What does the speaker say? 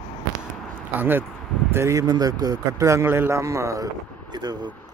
அங்கே தெரியும் இந்த கட்டிடங்கள் எல்லாம் இது.